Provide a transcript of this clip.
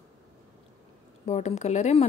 Bottom కలరే.